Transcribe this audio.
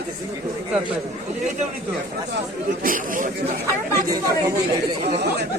এইটাও নিত।